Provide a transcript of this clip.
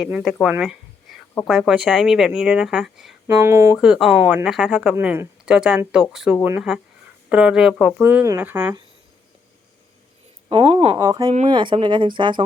นั่นแต่ก่อนไหม คอควายพอใช้มีแบบนี้ด้วยนะคะ งองูคืออ่อนนะคะ เท่ากับ1จอจานตก0นะคะ รอเรือผอพึ่งนะคะ โอ้ออกให้เมื่อสำเร็จการศึกษา